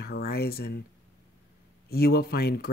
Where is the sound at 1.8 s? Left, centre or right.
Left.